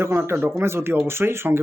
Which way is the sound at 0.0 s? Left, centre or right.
Right.